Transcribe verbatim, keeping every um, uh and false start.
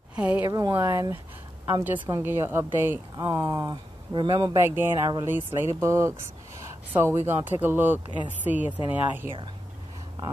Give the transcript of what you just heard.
Hey everyone, I'm just gonna give you an update. Um, remember back then I released ladybugs, so we're gonna take a look and see if any out here.